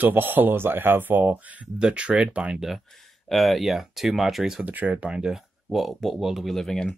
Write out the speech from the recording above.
other holos that I have for the trade binder. Yeah, 2 Marjories for the trade binder. What world are we living in?